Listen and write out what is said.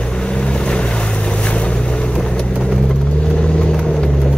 (no speech)